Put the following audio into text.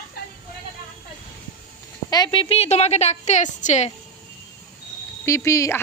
এই পিপি তোমাকে ডাকতে এসছে। পিপি।